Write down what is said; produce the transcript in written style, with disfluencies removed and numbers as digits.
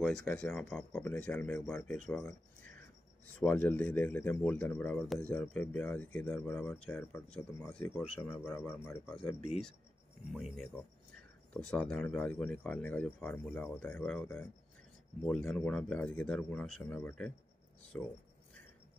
Guys, कैसे हैं आप? आपको अपने चैनल में एक बार फिर स्वागत। सवाल जल्दी से देख लेते हैं। मूलधन बराबर 10,000 रुपये, ब्याज की दर बराबर 4% मासिक और समय बराबर हमारे पास है 20 महीने को। तो साधारण ब्याज को निकालने का जो फार्मूला होता है वह होता है मूलधन गुणा ब्याज की दर गुणा समय बटे 100।